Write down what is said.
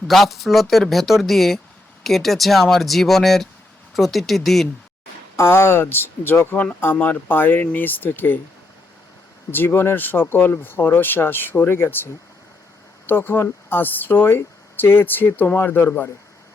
গাফলতের ভেতর দিয়ে কেটেছে আমার জীবনের প্রতিটি দিন। আজ যখন আমার পায়ের নিচ থেকে জীবনের সকল ভরসা সরে গেছে, তখন আশ্রয় চেয়েছি তোমার দরবারে।